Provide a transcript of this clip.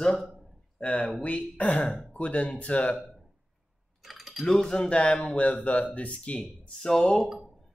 We couldn't loosen them with the skin. So.